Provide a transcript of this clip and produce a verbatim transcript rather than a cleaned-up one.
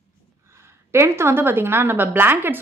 Tenth வந்து பார்த்தீங்கன்னா நம்ம பிளாங்கெட்ஸ்.